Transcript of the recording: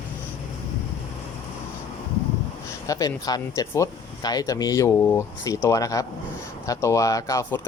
ถ้าเป็นคัน 7 ฟุตไกด์จะมีอยู่ 4 ตัวนะครับ ถ้าตัว 9 ฟุต